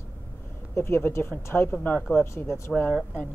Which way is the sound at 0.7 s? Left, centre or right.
Left.